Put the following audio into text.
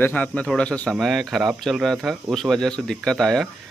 मेरे साथ में थोड़ा सा समय ख़राब चल रहा था, उस वजह से दिक्कत आया।